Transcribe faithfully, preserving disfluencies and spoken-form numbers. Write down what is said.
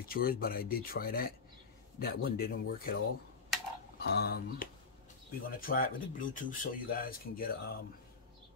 Yours, but I did try that. That one didn't work at all. Um, we're gonna try it with the Bluetooth so you guys can get a um.